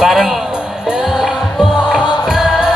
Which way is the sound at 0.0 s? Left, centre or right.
Centre.